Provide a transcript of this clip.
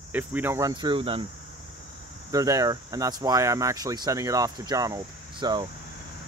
If we don't run through, then they're there, and that's why I'm actually sending it off to Jonald. So.